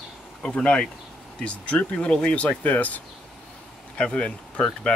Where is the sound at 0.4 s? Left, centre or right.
Centre.